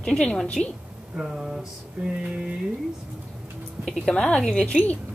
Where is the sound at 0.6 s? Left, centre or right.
Centre.